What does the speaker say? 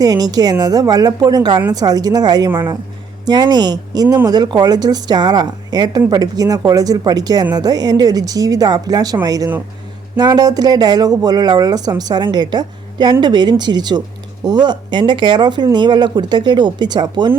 എണീക്കുക എന്നത് വല്ലപ്പോഴും കാണാൻ സാധിക്കുന്ന കാര്യമാണ്. ഞാനേ ഇന്ന് മുതൽ കോളേജിൽ സ്റ്റാറാ. ഏട്ടൻ പഠിപ്പിക്കുന്ന കോളേജിൽ പഠിക്കുക എന്നത് എന്റെ ഒരു ജീവിത അഭിലാഷമായിരുന്നു. നാടകത്തിലെ ഡയലോഗ് പോലുള്ള അവളുടെ സംസാരം കേട്ട് രണ്ടുപേരും ചിരിച്ചു. ഉവ്വ്, എന്റെ കെയർ ഓഫിൽ നീ വല്ല കുരുത്തക്കേട് ഒപ്പിച്ചാ പൊന്നു.